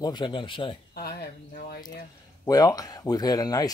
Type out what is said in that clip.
What was I going to say? I have no idea. Well, we've had a nice